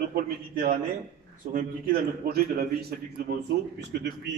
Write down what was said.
Le pôle Méditerranée sont impliqués dans le projet de l'abbaye Saint-Félix de Montceau, puisque depuis